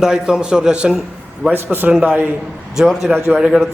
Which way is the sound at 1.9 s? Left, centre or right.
Centre.